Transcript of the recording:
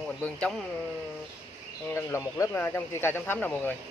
Mình bưng chống là một lớp trong sika chống thấm nè mọi người.